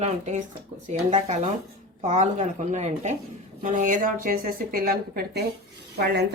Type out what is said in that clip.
ఉంటే ఎండాకాలం పాలు కనుక ఉన్నాయంటే మనం ఏదో ఒకటి చేసేసి పిల్లలకి పెడితే వాళ్ళు ఎంత.